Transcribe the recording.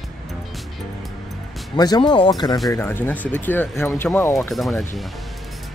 Mas é uma oca, na verdade, né? Você vê que realmente é uma oca, dá uma olhadinha.